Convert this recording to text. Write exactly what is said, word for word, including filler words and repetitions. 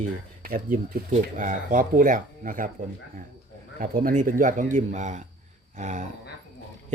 แอดยิมจุดธูปอ่าขอปูแล้วนะครับผมอ่าครับผมอันนี้เป็นยอดของยิมอ่าอ่า